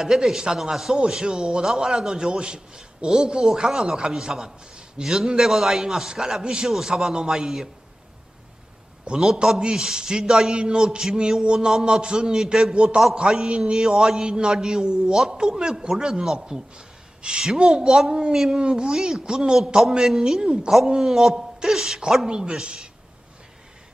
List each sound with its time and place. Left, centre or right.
0.0 s a man's voice: centre
1.2 s a man's voice: centre
9.2 s a man's voice: centre
10.5 s a man's voice: right
13.7 s a man's voice: centre
18.3 s a man's voice: centre
18.6 s a man's voice: centre